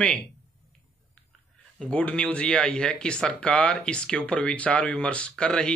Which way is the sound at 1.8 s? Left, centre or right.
Left.